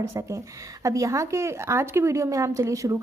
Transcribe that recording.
सकें। अब यहाँ के आज के वीडियो में हम चलिए शुरू।